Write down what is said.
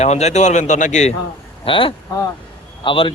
এখন যাইতে পারবেন তো নাকি? হ্যাঁ, আবার।